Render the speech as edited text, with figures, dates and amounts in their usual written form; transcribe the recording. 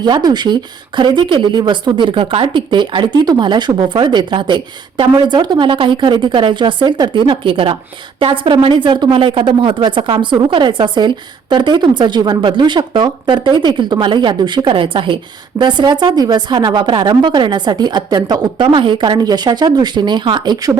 या दिवशी खरेदी केलेली वस्तू दीर्घकाळ टिकते आणि ती तुम्हाला शुभफळ देत राहते. त्यामुळे जर तुम्हाला काही खरेदी करायची असेल तर ती नक्की करा. त्याचप्रमाणे जर तुम्हाला एखादं महत्त्वाचं काम सुरू करायचं असेल तर ते तुमचं जीवन बदलू शकतं, तर ते देखील तुम्हाला या दिवशी करायचं आहे. दसऱ्याचा दिवस हा नवा प्रारंभ करण्यासाठी अत्यंत उत्तम आहे, कारण यशाच्या दृष्टीने हा एक शुभ.